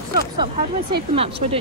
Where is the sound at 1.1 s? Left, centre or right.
Centre.